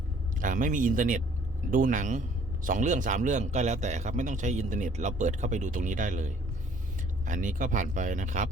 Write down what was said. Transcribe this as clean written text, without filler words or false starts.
ไม่มีอินเทอร์เน็ตดูหนัง 2 เรื่อง 3 เรื่องก็แล้วแต่ครับ ไม่ต้องใช้อินเทอร์เน็ต เราเปิดเข้าไปดูตรงนี้ได้เลย อันนี้ก็ผ่านไปนะครับ